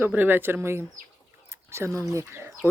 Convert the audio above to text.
Добрий вечір, мої шановні.